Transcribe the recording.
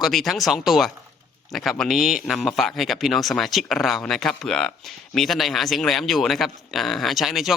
กติทั้ง 2 ตัว นะครับวันนี้นำมาฝากให้กับพี่น้องสมาชิกเรานะครับเผื่อมีท่านใดหาเสียงแหลมอยู่นะครับหาใช้ในช่วง